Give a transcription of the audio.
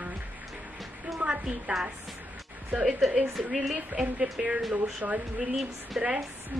Yung mga titas. So, ito is Relief and Repair Lotion. Relieve stress,